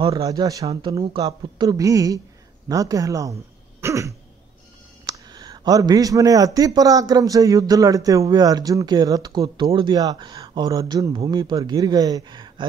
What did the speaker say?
और राजा शांतनु का पुत्र भी न कहलाऊं। और भीष्म ने अति पराक्रम से युद्ध लड़ते हुए अर्जुन के रथ को तोड़ दिया और अर्जुन भूमि पर गिर गए।